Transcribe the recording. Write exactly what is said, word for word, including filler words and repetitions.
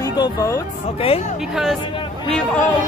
Legal votes. Okay. Because we've all.